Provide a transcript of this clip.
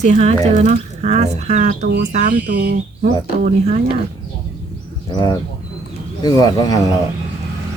สิหาเจอเนาะหาห้าโตสามโตหกโตนี่หายาก แต่ว่าคืองวดบางหันเรา